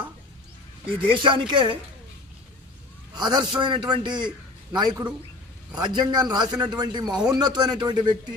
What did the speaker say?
ఈ దేశానికే ఆదర్శమైనటువంటి నాయకుడు, రాజ్యాంగాన్ని రాసినటువంటి మహోన్నతమైనటువంటి వ్యక్తి.